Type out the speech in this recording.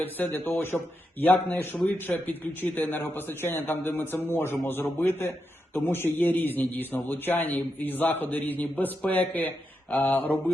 Все для того, щоб якнайшвидше підключити енергопостачання там, де ми це можемо зробити, тому що є різні дійсно влучання і заходи різні безпеки робити.